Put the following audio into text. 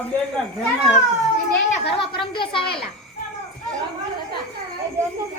એ બેયના ઘરમાં પરમ દિવસ આવેલા.